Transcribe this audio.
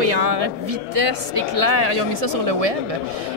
Et en vitesse éclair, ils ont mis ça sur le web.